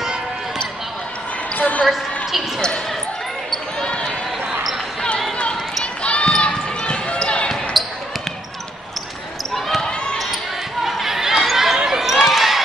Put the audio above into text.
Her first, team's first.